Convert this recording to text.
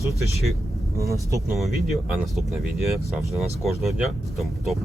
Зустрічі на наступному відео, а наступне відео, як завжди, у нас кожного дня. Тобто.